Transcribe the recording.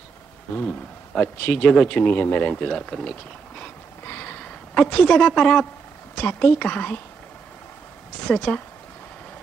अच्छी जगह चुनी है मेरा इंतजार करने की। अच्छी जगह पर आप जाते ही कहाँ हैं? सोचा।